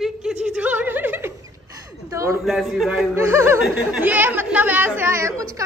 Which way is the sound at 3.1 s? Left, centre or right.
Centre.